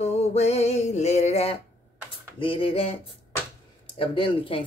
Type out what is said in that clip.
Away, let it out, let it out. Evidently can't.